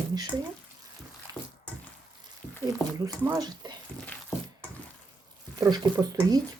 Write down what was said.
Мішаю і буду смажити. Трошки постоїть.